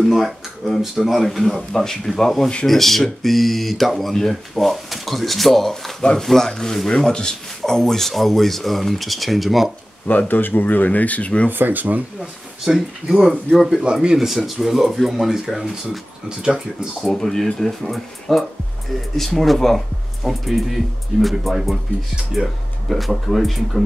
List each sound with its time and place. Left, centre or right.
0.0 s speech: centre
10.0 s speech: left
11.5 s speech: right
12.7 s speech: centre
17.0 s speech: centre